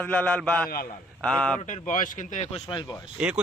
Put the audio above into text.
লাল বা গরুটির বয়স কিন্তু 21 মাস বয়স।